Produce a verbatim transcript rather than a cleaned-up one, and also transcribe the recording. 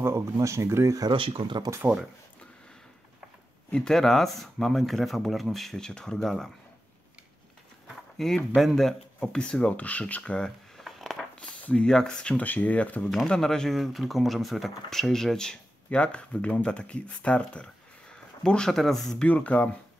Odnośnie gry Herosi kontra Potwory. I teraz mamy grę fabularną w świecie Thorgala. I będę opisywał troszeczkę, jak, z czym to się je, jak to wygląda. Na razie tylko możemy sobie tak przejrzeć, jak wygląda taki starter. Bo rusza teraz zbiórka.